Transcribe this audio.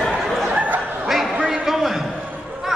Wait, where are you going?